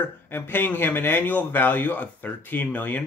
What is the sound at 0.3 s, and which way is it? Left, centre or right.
A man's voice, left.